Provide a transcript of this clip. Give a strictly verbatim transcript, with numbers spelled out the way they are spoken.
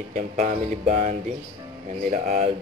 Yung family bonding. Yan nila Aldo.